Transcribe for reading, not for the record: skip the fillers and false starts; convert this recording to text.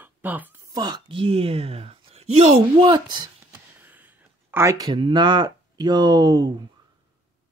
But fuck yeah. Yo, what? I cannot, yo.